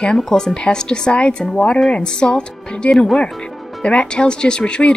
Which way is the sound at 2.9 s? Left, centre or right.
Centre.